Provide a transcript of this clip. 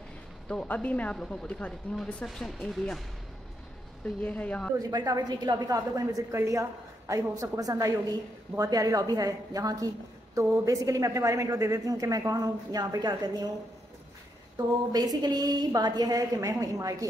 तो अभी मैं आप लोगों को दिखा देती हूँ रिसेप्शन एरिया। तो ये है यहाँ। तो जी पर्ल टावर 3 की लॉबी का आप लोगों ने विजिट कर लिया, I hope सबको पसंद आई होगी। बहुत प्यारी लॉबी है यहाँ की। तो बेसिकली मैं अपने बारे में इंट्रो दे देती हूँ कि मैं कौन हूँ, यहाँ पे क्या कर रही हूँ। तो बेसिकली बात यह है कि मैं हूँ ईमार की।